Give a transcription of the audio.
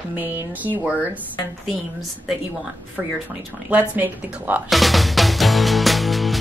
Main keywords and themes that you want for your 2020. Let's make the collage.